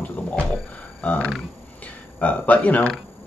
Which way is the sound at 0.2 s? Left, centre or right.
Left.